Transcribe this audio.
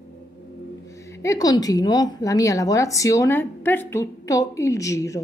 E continuo la mia lavorazione per tutto il giro.